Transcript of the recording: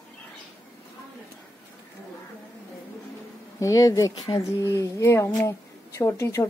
ये देखें जी, ये हमने छोटी छोटी।